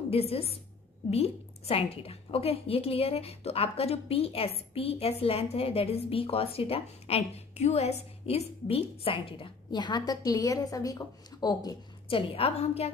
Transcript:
This is B sine theta. Okay, ये clear है। तो आपका जो PS length है that is B cos theta and QS is B sine theta. यहाँ तक क्लियर है सभी को? ओके, चलिए अब हम क्या